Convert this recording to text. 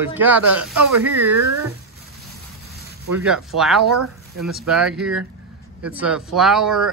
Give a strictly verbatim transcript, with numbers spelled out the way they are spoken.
We've got uh, over here, we've got flour in this bag here. It's a flour.